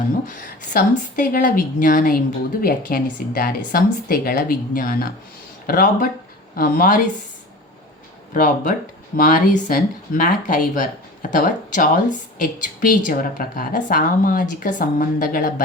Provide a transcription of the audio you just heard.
ಸಂಸ್ಥೆಗಳ ವಿಜ್ಞಾನ ಎಂಬುದು ವ್ಯಾಖ್ಯಾನಿಸಿದ್ದಾರೆ. ಸಂಸ್ಥೆಗಳ ವಿಜ್ಞಾನ. ರಾಬರ್ಟ್ ಮಾರಿಸನ್ ಮ್ಯಾಕ್ ಐವರ್ ಅಥವಾ ಚಾರ್ಲ್ಸ್ ಎಚ್ ಪೇಜ್ ಅವರ ಪ್ರಕಾರ ಸಾಮಾಜಿಕ ಸಂಬಂಧಗಳ.